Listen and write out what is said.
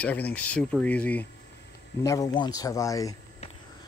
Everything's super easy. Never once have I